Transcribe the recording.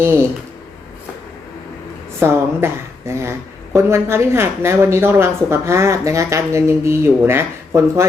สองดาบนะคะ คนวันพฤหัสนะ วันนี้ต้องระวังสุขภาพนะคะ การเงินยังดีอยู่นะ คนค่อย